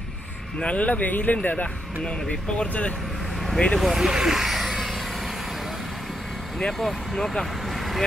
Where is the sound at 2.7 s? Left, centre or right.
Left.